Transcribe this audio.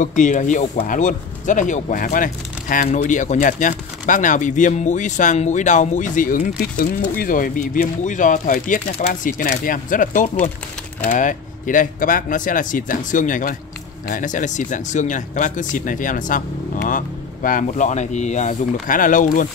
Cực kỳ là hiệu quả luôn, rất là hiệu quả các bác này. Hàng nội địa của Nhật nhá. Bác nào bị viêm mũi, xoang mũi, đau mũi, dị ứng, kích ứng mũi rồi bị viêm mũi do thời tiết nhá, các bác xịt cái này cho em rất là tốt luôn. Đấy, thì đây các bác, nó sẽ là xịt dạng xương này các bác này. Đấy, nó sẽ là xịt dạng xương như này, các bác cứ xịt này cho em là xong. Đó. Và một lọ này thì dùng được khá là lâu luôn.